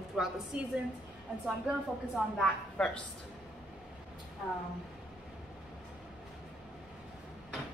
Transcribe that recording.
Throughout the seasons, and so I'm going to focus on that first.